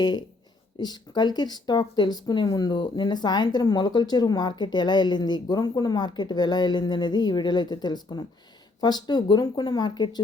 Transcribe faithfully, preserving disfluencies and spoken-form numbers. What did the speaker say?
Kalikiri stock తెలుసుకునే ముందు నిన్న సాయంత్రం మొలకల చెరువు మార్కెట్ ఎలా వెళ్ళింది, గుర్రంకొండ మార్కెట్ ఎలా వెళ్ళింది అనేది ఈ వీడియోలో అయితే తెలుసుకున్నాం. First Gurramkonda market.